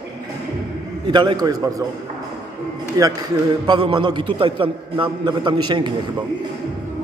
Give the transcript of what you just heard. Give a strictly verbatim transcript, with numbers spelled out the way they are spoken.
I daleko jest bardzo. Jak Paweł ma nogi tutaj, to tam, nam, nawet tam nie sięgnie chyba.